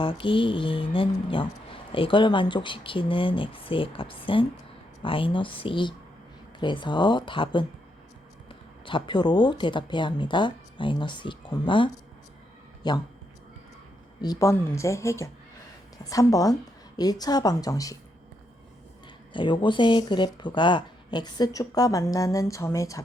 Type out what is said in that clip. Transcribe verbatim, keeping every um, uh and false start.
더하기 이는 영. 이걸 만족시키는 x의 값은 마이너스 이. 그래서 답은 좌표로 대답해야 합니다. 마이너스 이, 영. 이 번 문제 해결. 자, 삼 번 일 차 방정식. 자, 요것의 그래프가 x축과 만나는 점의